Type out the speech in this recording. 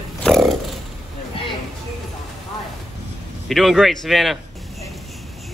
You're doing great, Savannah.